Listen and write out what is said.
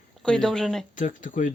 Такої довжини. Так, такої.